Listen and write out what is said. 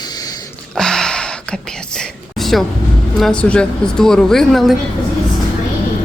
Ах, капець. Все, нас уже з двору вигнали.